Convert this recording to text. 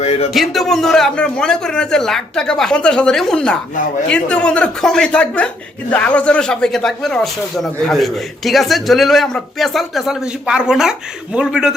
কিন্তু বন্ধুরা আপনারা মনে করেন না যে লাখ টাকা বা 50,000 এমন না, কিন্তু বন্ধুরা কমই থাকবে, কিন্তু আলোচনা সাপেক্ষে থাকবে রহস্যজনক ভাবে। ঠিক আছে জলিল ভাই, আমরা পেশাল টেশাল বেশি পারবো না, মূল ভিডিওতে।